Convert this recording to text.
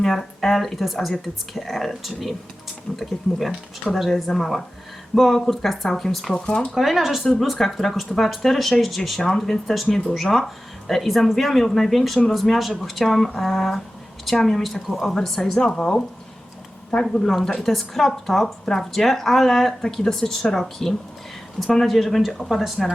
L i to jest azjatyckie L, czyli no tak jak mówię, szkoda, że jest za mała, bo kurtka jest całkiem spoko. Kolejna rzecz to jest bluzka, która kosztowała 4,60, więc też niedużo. I zamówiłam ją w największym rozmiarze, bo chciałam ją mieć taką oversize'ową. Tak wygląda i to jest crop top wprawdzie, ale taki dosyć szeroki. Więc mam nadzieję, że będzie opadać na